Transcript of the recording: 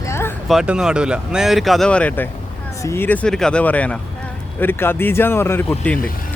പാട്ടൊന്നും പാടൂല. എന്നാ ഞാൻ ഒരു കഥ പറയട്ടെ, സീരിയസ് ഒരു കഥ പറയാനാ. ഒരു ഖദീജ എന്ന് പറഞ്ഞൊരു കുട്ടിയുണ്ട്.